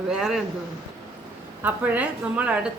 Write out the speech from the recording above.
വേറെ എന്തോ. അപ്പോഴേ നമ്മൾ അടുത്ത.